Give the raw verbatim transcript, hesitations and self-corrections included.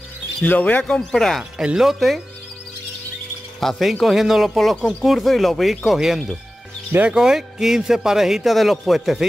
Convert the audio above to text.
Lo voy a comprar el lote, así cogiéndolo por los concursos y lo voy cogiendo. Voy a coger quince parejitas de los puestecitos.